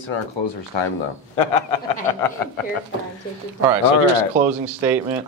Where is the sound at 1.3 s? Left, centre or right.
Left.